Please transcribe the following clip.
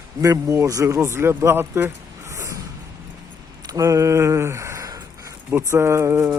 Не може розглядати. Бо це.